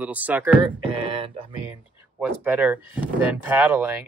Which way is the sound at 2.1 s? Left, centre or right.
Centre.